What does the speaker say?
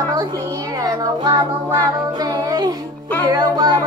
Here and a waddle waddle there. Here a waddle.